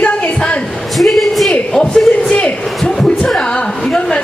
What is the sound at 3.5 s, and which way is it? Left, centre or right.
Speech, left.